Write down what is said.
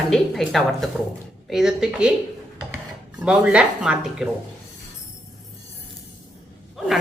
லைட்டாக வறுத்துக்குருவோம். இதை தூக்கி பவுலில் மாற்றிக்கிடுவோம்.